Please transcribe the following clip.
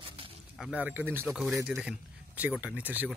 আপনি আরেকটা জিনিস লক্ষ্য করে যে দেখেন শিকড়টা, নিচের শিকড়।